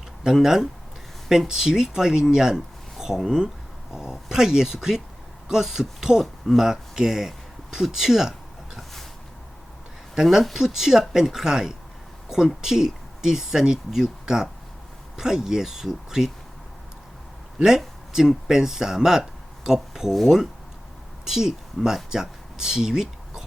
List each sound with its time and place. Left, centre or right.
0.4 s speech: centre
10.4 s speech: centre
18.1 s speech: centre